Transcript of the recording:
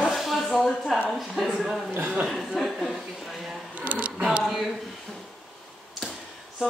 For Zoltan. Ez valami Zoltánnak is ajándék. Thank you. So.